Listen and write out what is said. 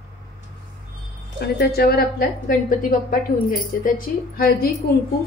आणि त्याच्यावर आपल्या गणपती बाप्पा ठेवून घ्यायचे. त्याची हळदी कुंकू.